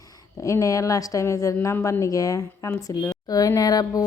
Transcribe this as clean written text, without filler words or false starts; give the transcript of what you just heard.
এনে লাস্ট টাইমে যে নাম্বার নিগে কানছিল। তো এনে আব্বু।